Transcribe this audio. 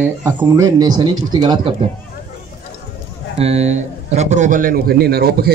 Akkuma nu enneessanii cuftii galata qabdan. Rabbi rooballee nuu kennina rooba.